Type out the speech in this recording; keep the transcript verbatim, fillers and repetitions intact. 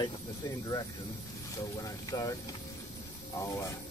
The same direction. So when I start, I'll uh,